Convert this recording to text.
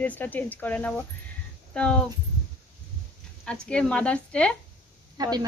ড্রেসটা চেঞ্জ করে নেবো। তো আজকে mother's day.